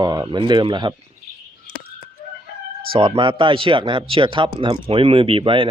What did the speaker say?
เหมือนเดิมแหละครับ สอดมาใต้เชือกนะครับ เชือกทับนะครับ หัวมือบีบไว้นะ